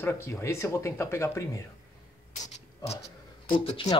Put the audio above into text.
Aqui, ó. Esse eu vou tentar pegar primeiro. Ó. Puta, tinha